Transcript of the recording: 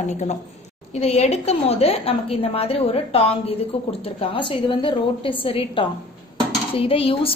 பண்ணிக்கணும். இதை எடுக்கும் போது நமக்கு இந்த மாதிரி ஒரு டாங் இதுக்கு கொடுத்துருக்காங்க. ஸோ இது வந்து ரோட்டிசரி டாங். ஸோ இதை யூஸ்